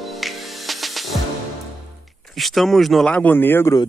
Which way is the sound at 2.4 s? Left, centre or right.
Centre.